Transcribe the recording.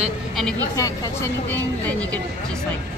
And if you can't catch anything, then you could just like